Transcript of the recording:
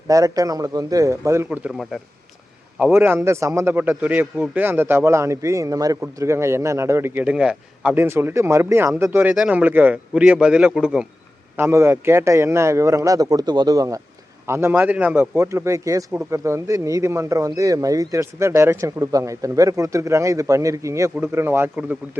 டைரெக்டாக நம்மளுக்கு வந்து பதில் கொடுத்துட மாட்டார். அவர் அந்த சம்மந்தப்பட்ட துறையை கூப்பிட்டு அந்த தபாலை அனுப்பி இந்த மாதிரி கொடுத்துருக்காங்க, என்ன நடவடிக்கை எடுங்க அப்படின்னு சொல்லிட்டு மறுபடியும் அந்த துறை தான் நம்மளுக்கு உரிய பதிலை கொடுக்கும். நம்ம கேட்ட என்ன விவரங்களோ அதை கொடுத்து உதவுவாங்க. அந்த மாதிரி நம்ம கோர்ட்டில் போய் கேஸ் கொடுக்கறது வந்து நீதிமன்றம் வந்து மைவித்திரசுக்கு தான் டைரக்ஷன் கொடுப்பாங்க. இத்தனை பேர் கொடுத்துருக்குறாங்க, இது பண்ணியிருக்கீங்க, கொடுக்குறேன்னு வாக்கு கொடுத்து.